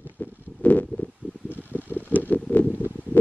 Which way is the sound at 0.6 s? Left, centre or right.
Left.